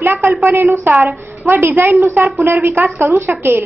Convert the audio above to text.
आपल्या कल्पनेनुसार व डिझाईननुसार पुनर्विकास करू शकेल.